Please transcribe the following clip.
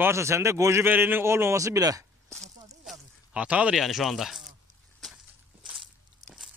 Varsa sende goji berry'nin olmaması bile hatadır yani şu anda.